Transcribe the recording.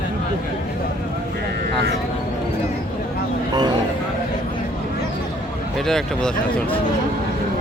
এটা একটা বোঝাশোনা চলছে।